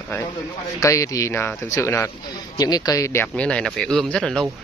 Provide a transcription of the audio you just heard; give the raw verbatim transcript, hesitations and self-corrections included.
Đấy. Cây thì là thực sự là những cái cây đẹp như này là phải ươm rất là lâu.